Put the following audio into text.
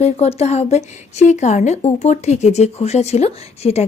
বের করতে হবে, সেই কারণে উপর থেকে যে খোসা ছিল সেটা।